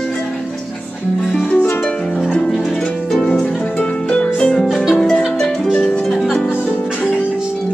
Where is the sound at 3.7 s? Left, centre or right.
Left.